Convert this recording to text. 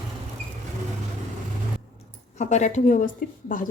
हा पराठा व्यवस्थित भाजून.